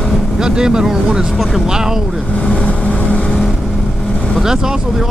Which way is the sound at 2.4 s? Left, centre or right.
Left.